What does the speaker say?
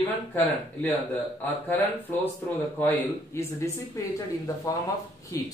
Given current இல்லையா, அந்த or current flows through the coil is dissipated in the form of heat.